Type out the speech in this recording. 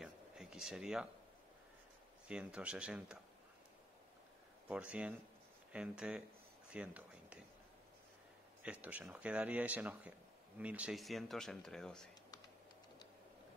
X sería 160 por 100 entre 120. Esto se nos quedaría y se nos queda 1600 entre 12.